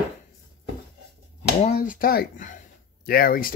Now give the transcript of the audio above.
Boy, it's tight. Yeah, we can